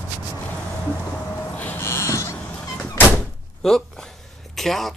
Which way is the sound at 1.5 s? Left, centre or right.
Left.